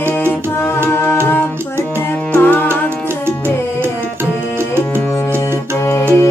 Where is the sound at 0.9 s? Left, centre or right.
Left.